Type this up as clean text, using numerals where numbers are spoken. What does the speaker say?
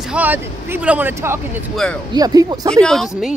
It's hard. People don't want to talk in this world. Yeah, people. Some people are just mean.